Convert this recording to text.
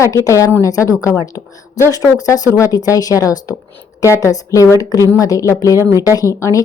गाठी तयार होण्याचा धोका वाढतो, जो स्ट्रोकचा सुरुवातीचा इशारा असतो. त्यातच फ्लेवर्ड क्रीममध्ये लपलेलं मीठही अनेक.